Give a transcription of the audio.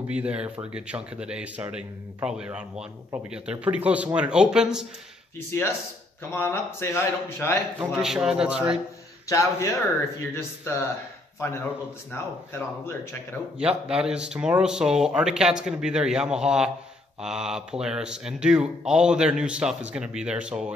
Be there for a good chunk of the day, starting probably around 1. We'll probably get there pretty close to when it opens. If you see us, come on up, say hi, don't be shy. Don't be shy, that's right. Chat with you, or if you're just finding out about this now, head on over there and check it out. Yep, that is tomorrow. So Arctic Cat's going to be there, Yamaha, Polaris, and Dew. All of their new stuff is going to be there. So